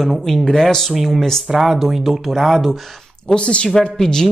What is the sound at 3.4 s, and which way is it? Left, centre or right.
Speech, left.